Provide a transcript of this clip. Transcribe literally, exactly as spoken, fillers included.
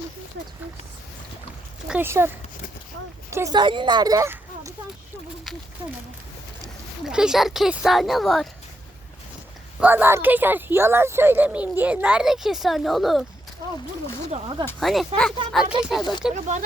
Arkadaşlar kestane nerede? Aa, bir tane şişe bulup getirsene be. Arkadaşlar kestane var. Vallahi arkadaşlar yalan söylemeyeyim diye. Nerede kestane oğlum? Aa, burada burada aga. Hani heh, arkadaşlar bakın. Aga bardak.